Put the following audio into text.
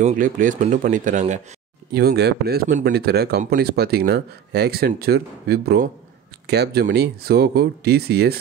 இவங்களே பிளேஸ்மெண்ட்டும் பண்ணி தராங்க. இவங்க பிளேஸ்மெண்ட் பண்ணித்தர கம்பெனிஸ் பார்த்தீங்கன்னா Accenture, Wipro, Capgemini, Zoho, TCS.